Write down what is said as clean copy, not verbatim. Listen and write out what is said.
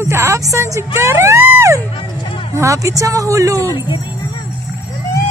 Kaapsan jud karon. Hapit siya mahulog.